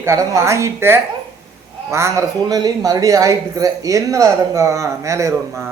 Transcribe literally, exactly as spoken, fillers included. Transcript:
கடன் வாங்கிட்டேன், வாங்குற சூழ்நிலையும் மறுபடியும் ஆகிட்டு இருக்கிற. என்னடா தங்கம் மேலே ஏறுவன்மா.